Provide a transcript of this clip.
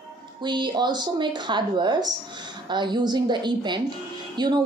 We also make hardwares using the ePaint. You know